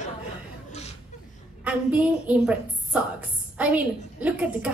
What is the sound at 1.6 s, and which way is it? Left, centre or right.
A woman's voice, centre.